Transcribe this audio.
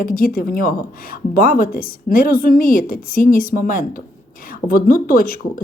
Як діти в нього, бавитесь, не розумієте цінність моменту. В одну точку.